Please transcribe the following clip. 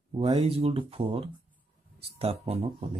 Y is equal to 4 ସ୍ଥାପନ କଲେ।